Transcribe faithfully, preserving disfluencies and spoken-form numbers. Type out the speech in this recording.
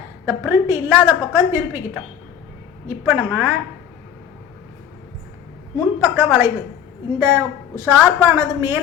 இந்த பிரிண்ட் இல்லாத பக்கம் திருப்பிக்கிட்டோம். இப்போ நம்ம முன்பக்க வளைவு, இந்த ஷார்ப்பானது மேலே.